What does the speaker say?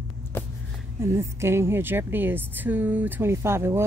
And this game here, Jeopardy, is $2.25. It was.